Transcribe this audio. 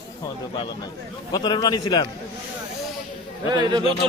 বাজার নাই। কত রেট বানিয়েছিলাম?